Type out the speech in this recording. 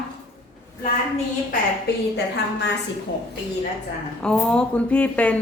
ร้านนี้ 8 ปีแต่ทำมา 16 ปีแล้วจ้ะ อ๋อ คุณพี่เป็น